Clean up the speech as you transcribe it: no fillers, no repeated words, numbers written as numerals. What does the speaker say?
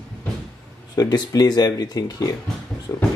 So it displays everything here. So